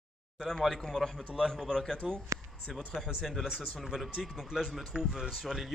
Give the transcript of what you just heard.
Salam alaikum wa rahmatullahi wa barakatuh. C'est votre frère Hussein de l'association Nouvelle Optique. Donc là, je me trouve sur les lieux.